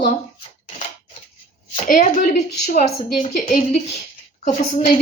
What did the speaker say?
Olan, eğer böyle bir kişi varsa, diyelim ki evlilik kafasının.